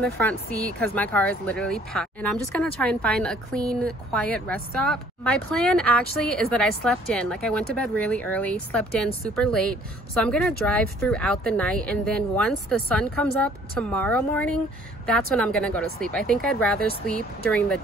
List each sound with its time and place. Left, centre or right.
0.0 s a woman's voice: centre